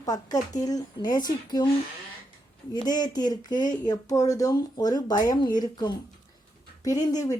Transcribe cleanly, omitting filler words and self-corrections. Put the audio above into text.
பக்கத்தில் நேசிக்கும் இதயத்திற்கு எப்பொழுதும் ஒரு பயம் இருக்கும். பிரிந்து.